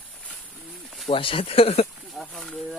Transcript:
Puasa tuh. Alhamdulillah.